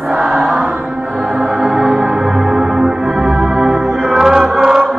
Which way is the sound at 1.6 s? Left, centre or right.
Centre.